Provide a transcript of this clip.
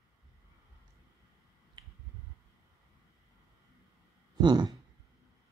Hmm.